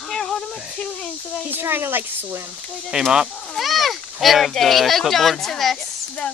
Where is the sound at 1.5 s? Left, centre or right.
Right.